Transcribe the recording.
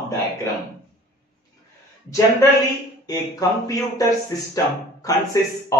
Diagram. Generally, a computer system consists